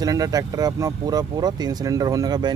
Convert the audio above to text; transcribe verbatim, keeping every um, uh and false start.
Cylinder tractor है अपना पूरा पूरा तीन सिलेंडर होने का।